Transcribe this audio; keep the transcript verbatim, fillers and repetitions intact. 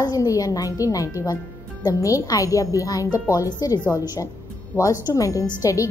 In the year nineteen ninety-one. The main idea behind the policy resolution was to maintain steady